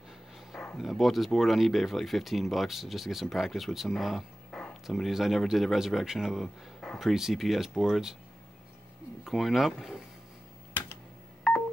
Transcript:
I bought this board on eBay for like 15 bucks just to get some practice with some of these. I never did a resurrection of a pre-CPS boards. Coin up.